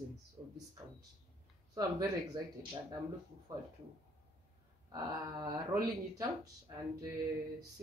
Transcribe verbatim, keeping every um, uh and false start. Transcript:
Of this county. So I'm very excited and I'm looking forward to uh, rolling it out and uh,